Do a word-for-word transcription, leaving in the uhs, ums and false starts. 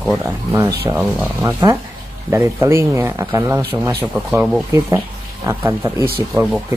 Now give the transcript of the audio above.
Quran. Masya Allah. Maka dari telinga akan langsung masuk ke kolbu kita, akan terisi kolbu kita.